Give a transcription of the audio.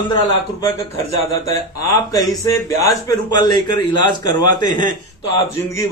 15 लाख रुपए का खर्चा आ जाता है। आप कहीं से ब्याज पे रुपया लेकर इलाज करवाते हैं तो आप जिंदगी।